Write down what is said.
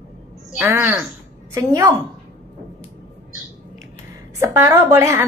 Ah, senyum. Separuh boleh.